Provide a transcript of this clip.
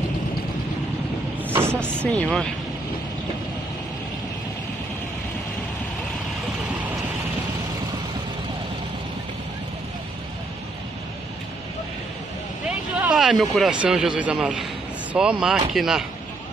Nossa Senhora. Ai, meu coração, Jesus amado. Só máquina.